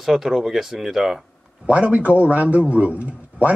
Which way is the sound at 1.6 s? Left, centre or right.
Right.